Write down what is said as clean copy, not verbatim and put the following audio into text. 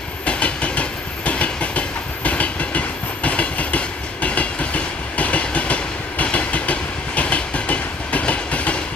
(no speech)